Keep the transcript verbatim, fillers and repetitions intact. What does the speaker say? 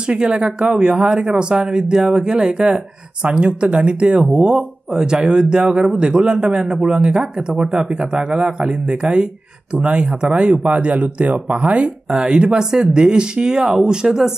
කියලා එකක් ආවා, ව්‍යවහාරික රසායන විද්‍යාව කියලා. ඒක සංයුක්ත ගණිතය හෝ ජෛව විද්‍යාව කරපු දෙගොල්ලන්ටම යන්න පුළුවන් එකක්. එතකොට අපි කතා කළා කලින් දෙකයි තුනයි හතරයි උපාධි අලුත් ඒවා පහයි. ඊට පස්සේ දේශීය ඖෂධ.